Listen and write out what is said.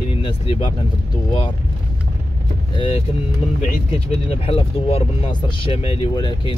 كاينين الناس اللي باقيين في الدوار. كان من بعيد كتبان لنا بحال في دوار بن ناصر الشمالي، ولكن.